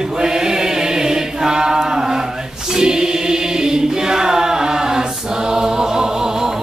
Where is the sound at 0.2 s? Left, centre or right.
Centre.